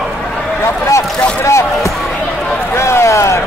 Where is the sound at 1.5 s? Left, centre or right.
Left.